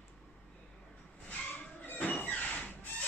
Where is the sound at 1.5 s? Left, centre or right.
Left.